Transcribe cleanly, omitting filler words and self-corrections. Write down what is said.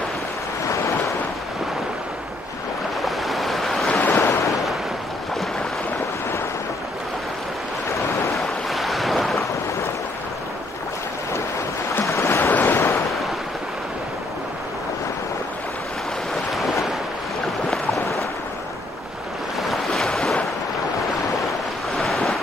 (no speech)